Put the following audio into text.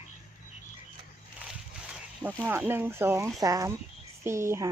บักเงาะ หนึ่ง สอง สาม สี่ ห้า